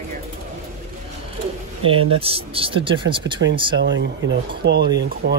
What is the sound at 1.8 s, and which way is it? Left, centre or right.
Speech, centre.